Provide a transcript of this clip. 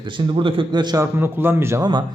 Şimdi burada kökler çarpımını kullanmayacağım ama.